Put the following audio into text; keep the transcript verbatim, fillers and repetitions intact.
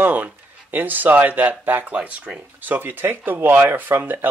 Inside that backlight screen. So if you take the wire from the